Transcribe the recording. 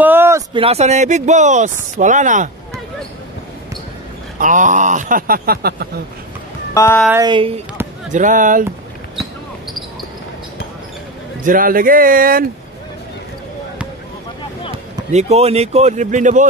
Boss, pinasa na Big Boss. Wala na. Ah. Bye, Gerald. Gerald again. Nico dribbling the ball.